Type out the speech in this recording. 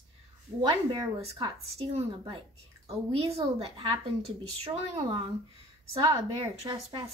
One bear was caught stealing a bike. A weasel that happened to be strolling along saw a bear trespassing.